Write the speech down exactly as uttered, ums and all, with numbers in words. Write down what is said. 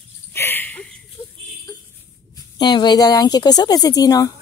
E vuoi dare anche questo pezzettino?